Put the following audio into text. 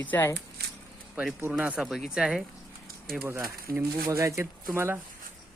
बगीचा आहे, परिपूर्ण असा बगीचा आहे. हे बघा, निंबू बघायचे तुम्हाला.